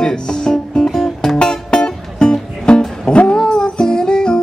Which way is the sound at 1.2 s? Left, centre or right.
Centre.